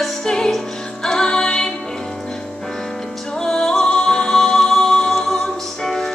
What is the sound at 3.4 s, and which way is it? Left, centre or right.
Music, centre.